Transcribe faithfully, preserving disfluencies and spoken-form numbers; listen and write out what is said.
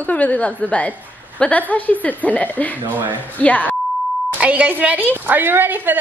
Coco really loves the bed, but that's how she sits in it. No way. Yeah. Are you guys ready? Are you ready for